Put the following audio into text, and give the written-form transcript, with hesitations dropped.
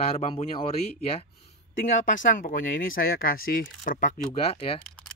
Lahar bambunya ori ya. Tinggal pasang pokoknya. Ini saya kasih perpak juga ya.